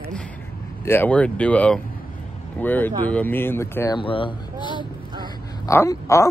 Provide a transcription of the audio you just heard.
Yeah, we're a duo. We're a duo. Me and the camera. I'm.